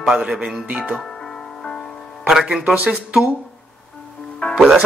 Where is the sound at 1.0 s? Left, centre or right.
Centre.